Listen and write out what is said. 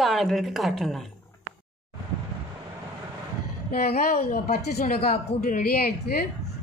ஆன பிறகு காட்டுறேன் நான். பச்சை சுண்டைக்காய் கூட்டு ரெடி ஆகிடுச்சு.